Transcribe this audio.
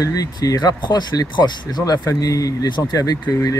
Celui qui rapproche les proches, les gens de la famille, il est gentil avec eux, il est